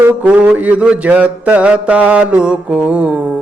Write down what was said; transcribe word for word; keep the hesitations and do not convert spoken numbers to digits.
ಇದು ಜತ್ತ ತಾಲೂಕು.